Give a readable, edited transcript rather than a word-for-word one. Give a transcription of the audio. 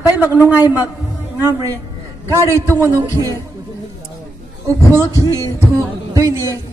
Pai mak nungai mak ngamre kari tungunu khi Ukhrul khi thuk duini.